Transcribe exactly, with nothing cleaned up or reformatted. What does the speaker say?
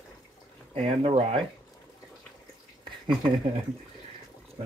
And the rye.